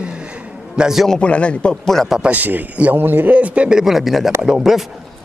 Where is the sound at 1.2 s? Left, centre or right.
Left.